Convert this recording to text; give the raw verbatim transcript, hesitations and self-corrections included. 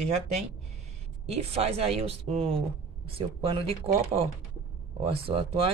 Já tem. E faz aí o, o, o seu pano de copa, ó, ou a sua toalha.